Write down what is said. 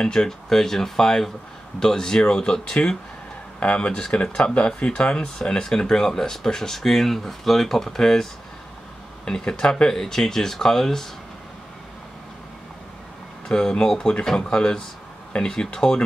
Android version 5.0.2. And we're just going to tap that a few times and it's going to bring up that special screen with Lollipop appears, and you can tap it, it changes colors to multiple different colors. And if you hold and